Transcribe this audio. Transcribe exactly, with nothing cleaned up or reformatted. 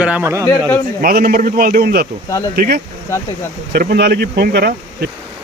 आम्हाला. माझा नंबर मी तुम्हाला देऊन जातो. चालेल. ठीक आहे. चालतंय चालतंय. सरपंच आले की फोन करा.